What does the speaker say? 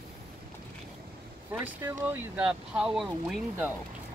First of all, you got power window.